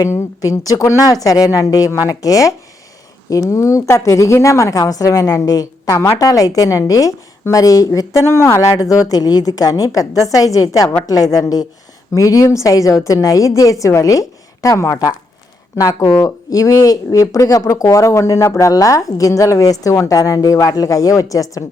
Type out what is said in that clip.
పెంచుకున్నా సరేనండి, మనకి ఎంత పెరిగినా మనకు అవసరమేనండి. టమాటాలు అయితేనండి మరి విత్తనము అలాంటిదో తెలియదు కానీ పెద్ద సైజు అయితే అవ్వట్లేదండి, మీడియం సైజు అవుతున్నాయి దేశవాళీ టమాటా. నాకు ఇవి ఎప్పటికప్పుడు కూర వండినప్పుడల్లా గింజలు వేస్తూ ఉంటానండి, వాటికి అయ్యే వచ్చేస్తుంటాయి.